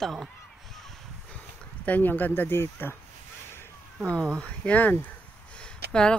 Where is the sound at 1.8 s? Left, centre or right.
Left.